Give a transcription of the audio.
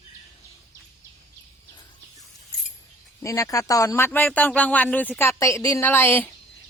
นี่นะคะ ตอนมัดไว้ตอนกลางวันดูสิคะเตะดินอะไร